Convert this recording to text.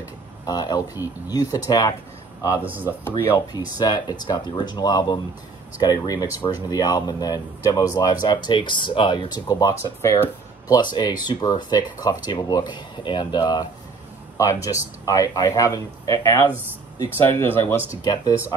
LP Youth Attack. This is a 3 LP set. It's got the original album, it's got a remix version of the album, and then demos, lives, outtakes, your typical box set fare, plus a super thick coffee table book. And I'm just, I haven't, as excited as I was to get this,